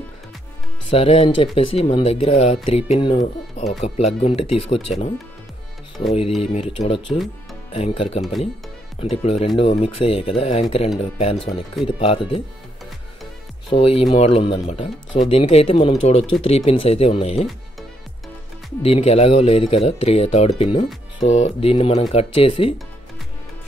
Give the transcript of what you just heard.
సరే అని చెప్పేసి మన దగ్గర 3 పిన్ ఒక ప్లగ్ ఉంటే తీసుకొచ్చాను. సో ఇది మీరు చూడొచ్చు, యాంకర్ కంపెనీ. అంటే ఇప్పుడు రెండు మిక్స్ అయ్యాయి కదా, యాంకర్ అండ్ పానాసోనిక్, ఇది పాతది. సో ఈ మోడల్ ఉందన్నమాట. సో దీనికైతే మనం చూడొచ్చు 3 పిన్స్ అయితే ఉన్నాయి. దీనికి ఎలాగో లేదు కదా third pin. So దీన్ని మనం కట్ చేసి